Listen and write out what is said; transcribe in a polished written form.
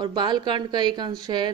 और बालकांड का एक अंश है।